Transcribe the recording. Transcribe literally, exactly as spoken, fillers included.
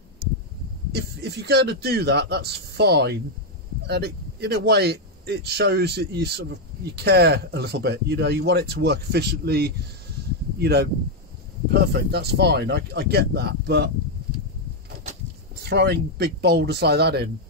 If, if you're going to do that, that's fine, and it, in a way it, it shows that you sort of you care a little bit. You know, you want it to work efficiently. You know, perfect, that's fine. I, I get that, but throwing big boulders like that in,